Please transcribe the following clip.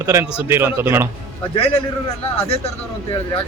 ಅಂತ ಸುದ್ದಿ ಇರುವಂತದ್ದು ಮೇಡಮ್. ಜೈಲಲ್ಲಿರೋರೆಲ್ಲ ಅದೇ ತರದವ್ರು ಅಂತ ಹೇಳಿದ್ರೆ.